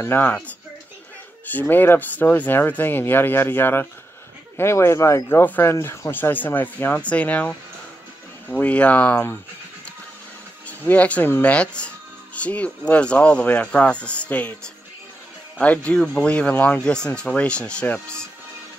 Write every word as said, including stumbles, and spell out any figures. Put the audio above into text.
Not. She made up stories and everything and yada yada yada. Anyway, my girlfriend, or should I say my fiance now, we, um, we actually met. She lives all the way across the state. I do believe in long-distance relationships.